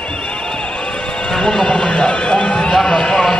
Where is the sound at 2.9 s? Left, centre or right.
Left.